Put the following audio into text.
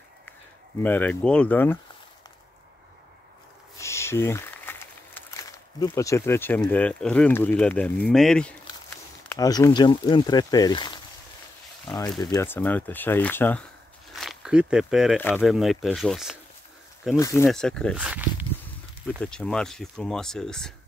Mere golden. Și după ce trecem de rândurile de meri, ajungem între peri. Hai de viața mea, uite și aici câte pere avem noi pe jos, că nu-ți vine să crezi. Uite ce mari și frumoase îs.